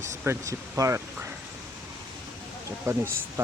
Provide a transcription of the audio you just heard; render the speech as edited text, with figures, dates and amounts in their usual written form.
Friendship Park. Japanese.